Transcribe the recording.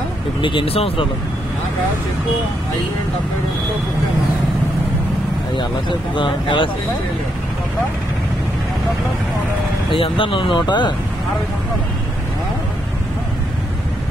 ఇప్పుడు నీకు ఎన్ని సంవత్సరాలు? నాకు చెప్పు, 572 పుట్టాను. అది ఎలా చెప్తా, ఎలా అది ఎంత నూట? 60 సంవత్సరాలు.